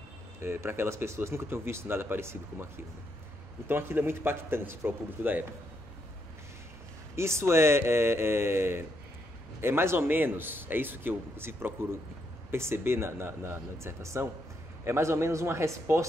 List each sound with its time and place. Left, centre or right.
0.4 s speech: right
7.2 s speech: right